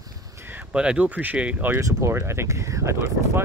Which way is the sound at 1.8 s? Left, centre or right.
Right.